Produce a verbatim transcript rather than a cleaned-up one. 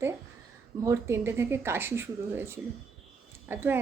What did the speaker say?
ভোর তিনটে থেকে কাশি শুরু হয়েছিল। এত।